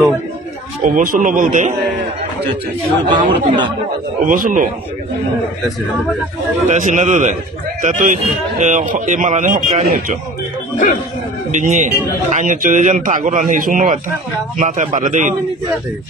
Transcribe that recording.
Obo sulo bolte? Obo sulo? Te sine de de. Te tui ei malani hokke anyocho? Binye, anyocho de jen ta goran hi sung no patta? Na te bare de?